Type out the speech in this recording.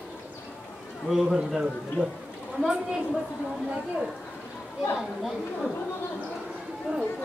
ओखर फुटाएको ल। मम्मीले एकछिन बस्नु।